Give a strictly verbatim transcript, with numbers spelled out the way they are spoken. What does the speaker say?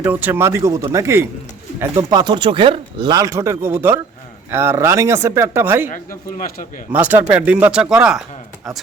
এটা হচ্ছে মাদি কবুতর নাকি? একদম পাথর চোখের লাল ঠোঁটের কবুতর। আর রানিং আছে পেয়ারটা ভাই? একদম ফুল master pair. Master pair, ডিম বাচ্চা করা। আচ্ছা।